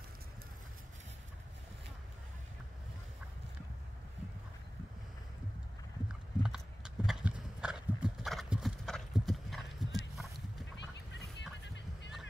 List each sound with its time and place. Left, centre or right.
6.0 s horse: centre
7.1 s clip-clop: centre
10.8 s a sound: left